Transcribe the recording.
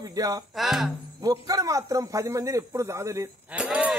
బిడ్డ ఒక్కడు మాత్రం 10 మందిని ఎప్పుడు దాదలేదు.